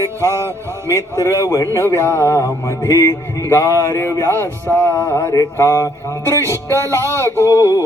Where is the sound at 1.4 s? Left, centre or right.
Left.